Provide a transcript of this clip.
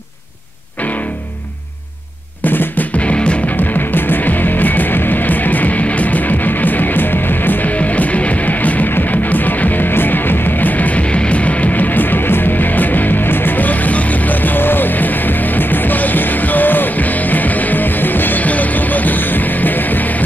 (no speech)